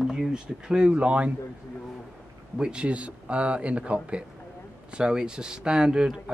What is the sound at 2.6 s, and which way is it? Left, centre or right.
Speech, centre.